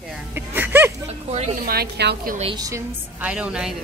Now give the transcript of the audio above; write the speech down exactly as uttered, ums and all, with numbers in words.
According to my calculations, I don't either.